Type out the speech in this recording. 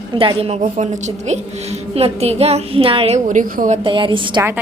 ದಾದಿ ಮಗು ಫೋನ್ ಹಚ್ಚಿದ್ವಿ. ಮತ್ತೀಗ ನಾಳೆ ಊರಿಗೆ ಹೋಗೋ ತಯಾರಿ ಸ್ಟಾರ್ಟ್.